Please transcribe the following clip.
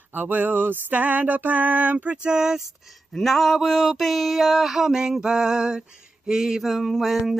I will stand up and protest, and I will be a hummingbird, even when